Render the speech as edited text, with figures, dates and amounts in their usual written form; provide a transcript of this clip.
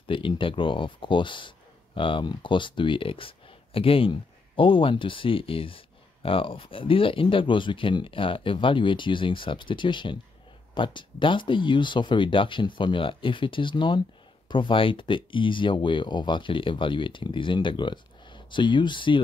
The integral of cos 3x. Again, all we want to see is these are integrals we can evaluate using substitution. But does the use of a reduction formula, if it is known, provide the easier way of actually evaluating these integrals? So you see